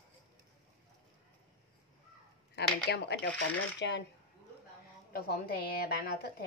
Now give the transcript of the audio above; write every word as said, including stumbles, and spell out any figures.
Rồi mình cho một ít đậu phộng lên trên. Đậu phộng thì bạn nào thích thì.